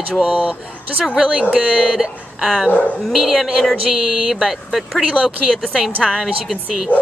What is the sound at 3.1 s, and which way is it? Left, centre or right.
Speech, centre.